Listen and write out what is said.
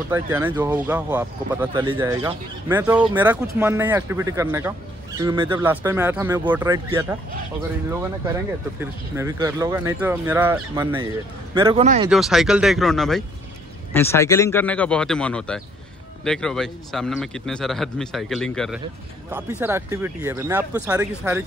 होता है क्या नहीं, जो होगा वो आपको पता चल ही जाएगा। मैं तो मेरा कुछ मन नहीं है एक्टिविटी करने का, क्योंकि मैं जब लास्ट टाइम आया था मैं बोट राइड किया था। अगर इन लोगों ने करेंगे तो फिर मैं भी कर लूँगा, नहीं तो मेरा मन नहीं है। मेरे को ना ये जो साइकिल देख रहे हो ना भाई, साइकिलिंग करने का बहुत ही मन होता है। देख रहे हो भाई सामने में कितने सारे आदमी साइकिलिंग कर रहे हैं, काफ़ी सारा एक्टिविटी है भाई। मैं आपको सारे की सारी।